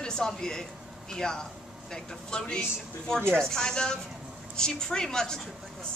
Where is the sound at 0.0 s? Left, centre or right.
Centre.